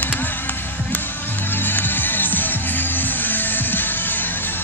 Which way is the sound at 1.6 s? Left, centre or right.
Left.